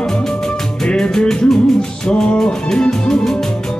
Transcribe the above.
Revejo um sorriso.